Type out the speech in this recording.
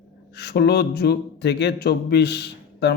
16 থেকে 24, তার।